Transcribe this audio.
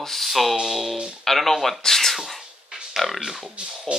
So I don't know what to do. I really hope.